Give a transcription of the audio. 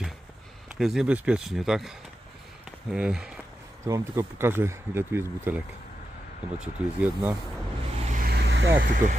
Jest niebezpiecznie, tak? To wam tylko pokażę, ile tu jest butelek. Zobaczcie, tu jest jedna. Tak, tylko.